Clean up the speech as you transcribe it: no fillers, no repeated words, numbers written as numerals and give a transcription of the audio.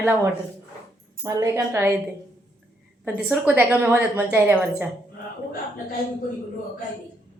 लावू वाटत मला, लय कंटाळा येते, पण ते सुरकुत्या कमी होत्यात मग चेहऱ्यावरच्या. हा, उगा आपलं काही बी कोणी काय बी.